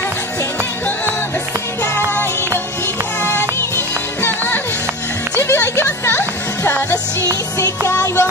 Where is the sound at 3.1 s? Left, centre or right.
Left.